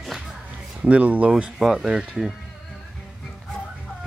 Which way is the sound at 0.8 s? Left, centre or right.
Right.